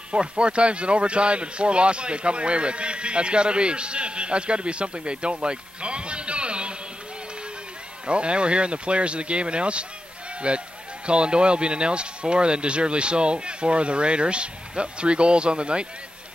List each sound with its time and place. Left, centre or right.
0.1 s speech: right
8.1 s speech: right